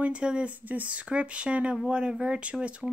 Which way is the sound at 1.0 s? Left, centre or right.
Right.